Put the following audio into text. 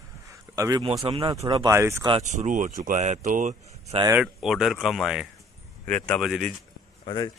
अभी मौसम ना थोड़ा बारिश का शुरू हो चुका है, तो शायद ऑर्डर कम आए रेता बजरी मतलब।